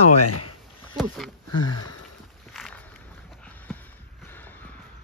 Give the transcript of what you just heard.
おい。そうですね。